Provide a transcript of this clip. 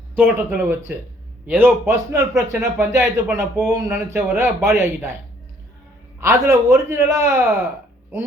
தோட்டத்தில் வச்சு ஏதோ பர்சனல் பிரச்சனை பஞ்சாயத்து பண்ண போவோம்னு நினச்சவரை பாடி ஆக்கிட்டாங்க. அதில் ஒரிஜினலாக.